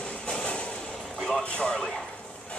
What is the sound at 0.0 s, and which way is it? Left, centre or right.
Vehicle, left.